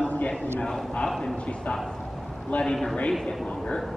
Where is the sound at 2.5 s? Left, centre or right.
Left.